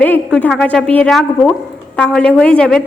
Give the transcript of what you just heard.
একটু ঢাকা চাপিয়ে রাখবো, তাহলে হয়ে যাবে।